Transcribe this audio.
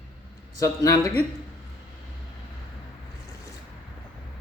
สดน้ำสักนิด